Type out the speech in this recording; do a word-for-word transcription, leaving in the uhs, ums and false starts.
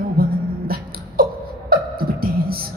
One, dance.